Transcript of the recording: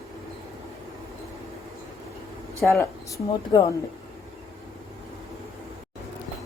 చాలా స్మూత్గా ఉంది.